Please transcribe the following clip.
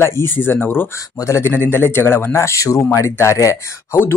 ಈ ಸೀಸನ್ ಅವರು ಮೊದಲ ದಿನದಿಂದಲೇ ಜಗಳವನ್ನ ಶುರು ಮಾಡಿದ್ದಾರೆ. ಹೌದು.